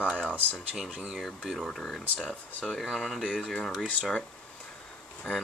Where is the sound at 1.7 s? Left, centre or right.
Centre.